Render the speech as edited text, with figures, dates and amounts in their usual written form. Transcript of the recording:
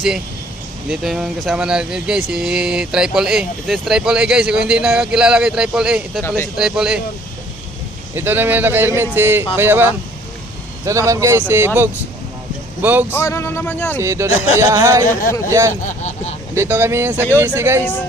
Dito yung kasama natin guys, si Triple A. Ito is Triple A guys, kung hindi nakakilala kay Triple A, ito pala si Triple A. Ito naman yung naka-helmet si Bayawan. Ito naman guys, si Bogs. Bogs. Oh, ano na naman yan? Si Dodong Ayahay. Yan. Dito kami sa BC guys.